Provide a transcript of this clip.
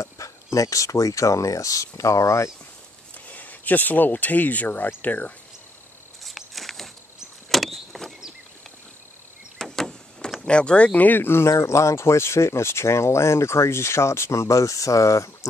Next week on this. All right. Just a little teaser right there. Now, Greg Newton there at Lionquest Fitness Channel and the Crazy Scotsman both